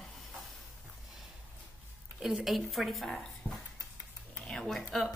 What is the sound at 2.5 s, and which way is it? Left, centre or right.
Speech, centre.